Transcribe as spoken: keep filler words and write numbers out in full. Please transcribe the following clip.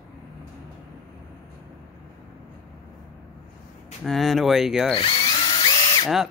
And away you go. Up.